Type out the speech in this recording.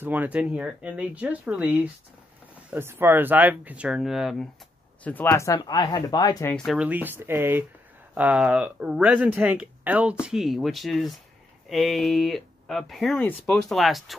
The one that's in here, and they just released, as far as I'm concerned, since the last time I had to buy tanks, they released a Resintank LT, which is apparently it's supposed to last